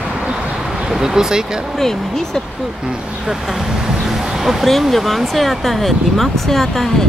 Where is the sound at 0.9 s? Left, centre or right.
Centre.